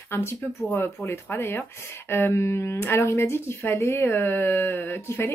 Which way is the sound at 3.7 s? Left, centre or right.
Left.